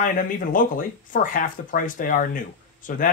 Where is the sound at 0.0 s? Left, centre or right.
Left.